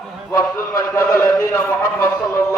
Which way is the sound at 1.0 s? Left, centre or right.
Left.